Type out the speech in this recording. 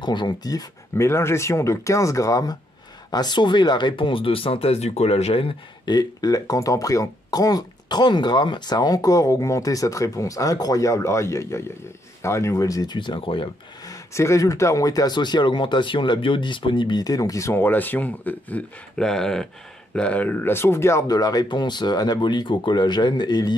Conjonctif, mais l'ingestion de 15 grammes a sauvé la réponse de synthèse du collagène et quand on pris en 30 grammes, ça a encore augmenté cette réponse. Incroyable. Aïe, aïe, aïe, aïe. Ah, les nouvelles études, c'est incroyable. Ces résultats ont été associés à l'augmentation de la biodisponibilité, donc ils sont en relation. La sauvegarde de la réponse anabolique au collagène est liée.